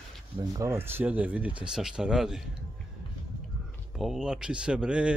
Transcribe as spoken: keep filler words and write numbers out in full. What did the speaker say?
Bengalac jede, vidite sad šta radi. Povlači se bre.